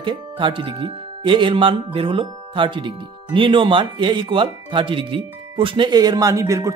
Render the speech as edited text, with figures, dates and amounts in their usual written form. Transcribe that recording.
30 degree. এ এর মান বের হলো 30 ডিগ্রি। নির্ণয় মান এ ইকুয়াল 30 ডিগ্রি। প্রশ্নে এ এর মানই বের করতে।